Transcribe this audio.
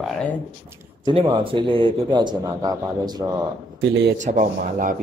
ပါတယ်။ဒီနေ့မှာဖေလေးပြောပြချင်တာကဘာလဲဆိုတော့ဖေလေးရဲ့ချက်ပေါက်မှာလာပြီး။